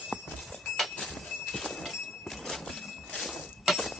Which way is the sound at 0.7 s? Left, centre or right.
Centre.